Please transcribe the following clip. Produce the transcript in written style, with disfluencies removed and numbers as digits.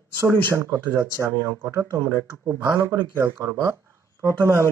Solution করতে যাচ্ছি আমি অঙ্কটা, তোমরা একটু খুব ভালো করে খেয়াল করবা। প্রথমে আমি